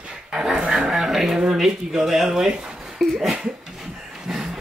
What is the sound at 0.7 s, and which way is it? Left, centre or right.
Speech, centre.